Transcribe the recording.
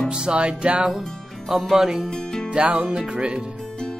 Upside down, our money down the grid.